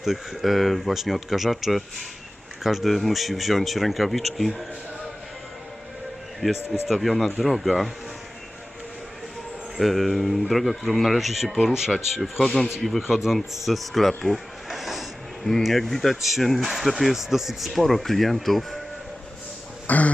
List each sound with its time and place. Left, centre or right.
0.0 s speech: centre
6.4 s speech: centre
9.7 s speech: centre
19.9 s a sound: left